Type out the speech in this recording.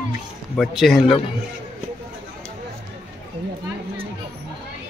बच्चे हैं लोग।